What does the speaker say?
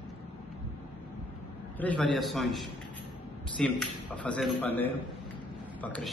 Três variações simples para fazer no pandeiro, para crescer.